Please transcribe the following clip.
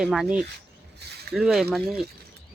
มานี่ เรื่อยมานี่